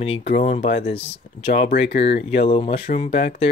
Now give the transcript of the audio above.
Grown by this jawbreaker yellow mushroom back there.